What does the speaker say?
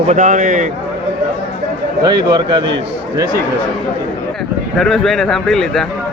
બધાને જય દ્વારકાધીશ, જય શ્રી કૃષ્ણ. ધર્મેશભાઈને સાંભળી લીધા.